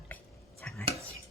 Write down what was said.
장아찌.